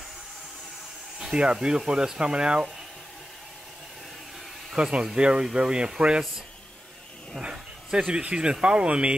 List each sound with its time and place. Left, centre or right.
1.3 s speech: right
4.8 s speech: right
7.4 s bow-wow: centre
8.1 s speech: right